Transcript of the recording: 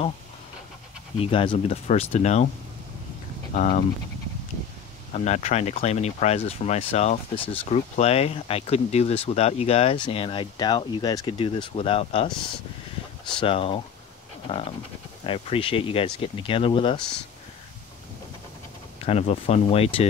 You guys will be the first to know. I'm not trying to claim any prizes for myself. This is group play. I couldn't do this without you guys, and I doubt you guys could do this without us. So I appreciate you guys getting together with us. Kind of a fun way to